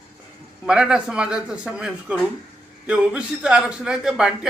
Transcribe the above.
मराठा समाजाचा समावेश करून ते ओबीसीचं आरक्षण आहे ते भामटे.